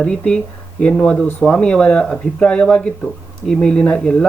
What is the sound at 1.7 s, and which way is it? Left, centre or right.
Speech, centre.